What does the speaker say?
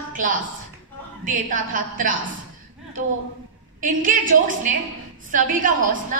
Class देता था त्रास, तो इनके जोक्स ने सभी का हौसला।